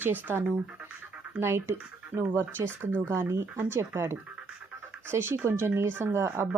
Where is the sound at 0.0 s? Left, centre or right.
Right.